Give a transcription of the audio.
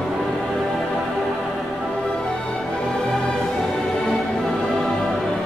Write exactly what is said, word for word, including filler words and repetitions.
(no speech)